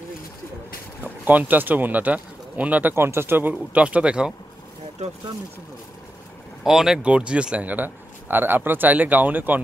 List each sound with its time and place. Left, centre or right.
1.0 s speech: right
6.6 s speech: centre; by 9.6 s right